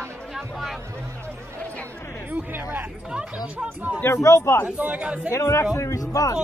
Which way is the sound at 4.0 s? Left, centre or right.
Left.